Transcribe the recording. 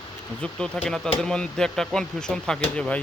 যুক্ত থাকে না, তাদের মধ্যে একটা কনফিউশন থাকে যে ভাই।